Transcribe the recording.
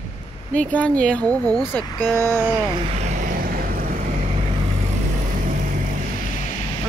呢間嘢好好食㗎。我